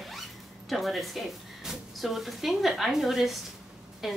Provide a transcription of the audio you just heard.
Don't let it escape. So the thing that I noticed in